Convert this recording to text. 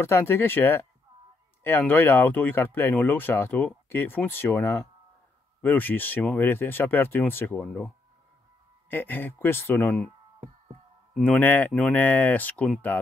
L'importante che c'è è Android Auto, io CarPlay non l'ho usato, che funziona velocissimo, vedete, si è aperto in un secondo. E questo non è scontato.